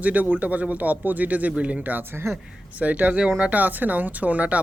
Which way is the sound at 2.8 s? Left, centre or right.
Right.